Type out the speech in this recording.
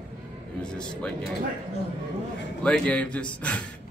It was just late game. Late game, just.